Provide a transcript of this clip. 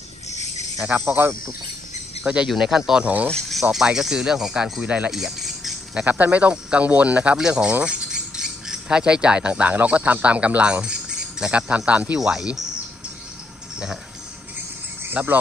นะครับเพราะ ก็จะอยู่ในขั้นตอนของต่อไปก็คือเรื่องของการคุยรายละเอียด นะครับท่านไม่ต้องกังวลนะครับเรื่องของ ค่าใช้จ่ายต่างๆเราก็ทำตามกำลัง นะครับทำตามที่ไหว นะฮะ รับรอง